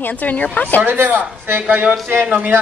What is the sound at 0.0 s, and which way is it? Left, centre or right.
Speech, left.